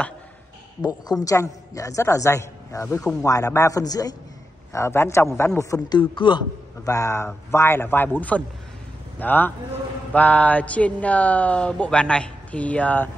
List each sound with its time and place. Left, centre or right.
0.8 s a woman's voice: left
4.7 s a woman's voice: left
5.9 s a man's voice: left
6.8 s a woman's voice: left
7.2 s speech: left